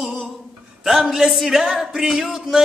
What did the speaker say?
Там для себя приют.